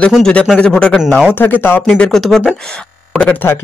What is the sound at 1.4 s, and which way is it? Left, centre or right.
Speech, left.